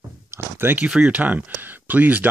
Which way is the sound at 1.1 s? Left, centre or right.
Right.